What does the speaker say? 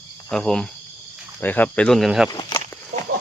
ครับผม ไปครับไปรุ่นกันครับ